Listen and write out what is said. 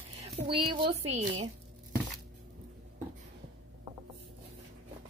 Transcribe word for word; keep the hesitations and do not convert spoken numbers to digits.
We will see.